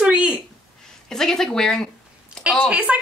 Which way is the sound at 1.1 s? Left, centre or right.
Centre.